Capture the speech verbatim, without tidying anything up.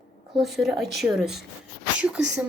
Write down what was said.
Klasörü açıyoruz. Şu kısım.